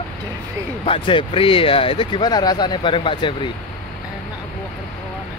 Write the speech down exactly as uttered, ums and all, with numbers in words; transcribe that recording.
Jeffrey. Pak Jepri ya. Itu gimana rasanya bareng Pak Jepri? Enak Purwokerto.